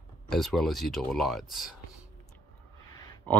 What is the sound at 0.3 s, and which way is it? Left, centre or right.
Speech, centre.